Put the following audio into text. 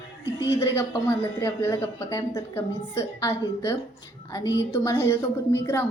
कितीही जरी गप्पा मारल्या तरी आपल्याला गप्पा काय म्हणतात कमीच आहेत. आणि तुम्हाला ह्याच्यासोबत मी एक रांगोळी.